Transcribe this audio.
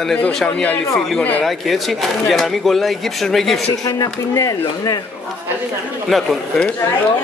Εδώ σαν μια αληθή, λίγο νεράκι έτσι, για να μην κολλάει γύψος με γύψος. Είχα ένα πινέλο, ναι. Να τον.